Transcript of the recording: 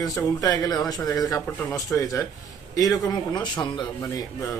উল্টায় গেলে অনেক সময় দেখা যায় কাপড়টা নষ্ট হয়ে যায়, এইরকম কোনো সন্দেহ মানে।